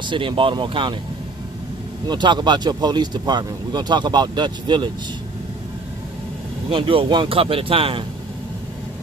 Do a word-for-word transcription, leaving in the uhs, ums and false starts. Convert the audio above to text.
City in Baltimore County. We're gonna talk about your police department. We're gonna talk about Dutch Village. We're gonna do it one cup at a time.